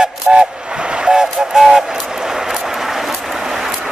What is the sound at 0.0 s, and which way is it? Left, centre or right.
Vehicle, centre.